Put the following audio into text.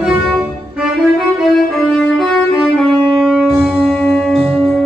(no speech)